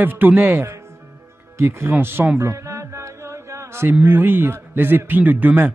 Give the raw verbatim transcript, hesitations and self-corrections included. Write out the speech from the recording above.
Tonnerre qu'écrire ensemble, c'est mûrir les épines de demain.